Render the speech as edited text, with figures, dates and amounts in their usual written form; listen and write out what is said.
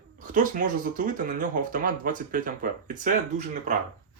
Хтось може затулити на нього автомат 25 А. І це дуже неправильно.